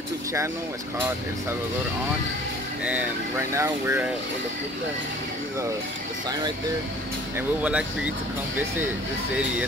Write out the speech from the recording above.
YouTube channel. It's called El Salvador On, and right now we're at Olocuilta. You see the sign right there, and we would like for you to come visit this city.